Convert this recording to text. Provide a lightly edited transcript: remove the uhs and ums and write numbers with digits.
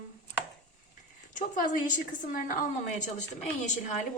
Çok fazla yeşil kısımlarını almamaya çalıştım. En yeşil hali.